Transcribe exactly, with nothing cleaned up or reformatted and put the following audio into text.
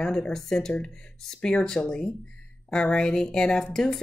Or centered spiritually. Alrighty. And I do